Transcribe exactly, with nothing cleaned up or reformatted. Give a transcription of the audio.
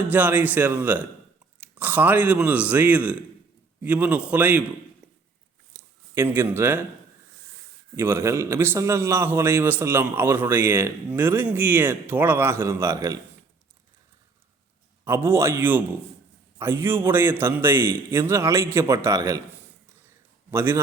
நஜ்ஜாரை சேர்ந்த ஹாலித் இப்னு ஸைத் இப்னு குலைப் என்கின்ற இவர்கள் நபி ஸல்லல்லாஹு அலைஹி வஸல்லம் அவர்களுடைய நெருங்கிய தோழராக இருந்தார்கள். அபு அய்யூப், அய்யூபுடைய தந்தை என்று அழைக்கப்பட்டார்கள். மதினா.